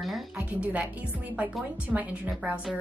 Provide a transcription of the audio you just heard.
I can do that easily by going to my internet browser.